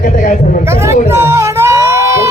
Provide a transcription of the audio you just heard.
ಸನ್ಮಾನ.